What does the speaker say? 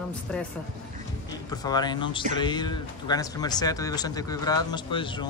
Não me estressa. E por falar em não distrair, tu ganhas o primeiro set, ali bastante equilibrado, mas depois um